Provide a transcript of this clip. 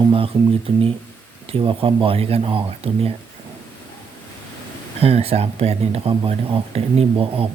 มาคือมีตัวนี้ที่ว่าความบ่อยในการออกตัวเนี้ย538นี่ความบ่อยในออกแต่นี่บ่ออก